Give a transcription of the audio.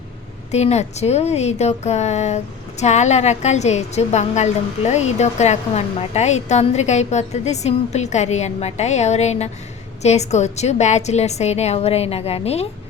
తినొచ్చు. ఇదొక చాలా రకాలు చేయొచ్చు బంగాళదుంపలు. ఇదొక రకం అనమాట. ఇది తొందరగా అయిపోతుంది, సింపుల్ కర్రీ అనమాట. ఎవరైనా చేసుకోవచ్చు, బ్యాచిలర్స్ అయినా ఎవరైనా కానీ.